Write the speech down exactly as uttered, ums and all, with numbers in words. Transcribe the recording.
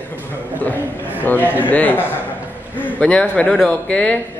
Om Days. Pokoknya sepeda udah oke.